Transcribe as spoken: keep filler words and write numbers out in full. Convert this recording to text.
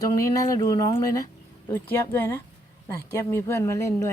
ตรงนี้นะแล้วดูน้องด้วยนะ ดูเจี๊ยบด้วยนะน่ะเจี๊ยบมีเพื่อนมาเล่นด้วย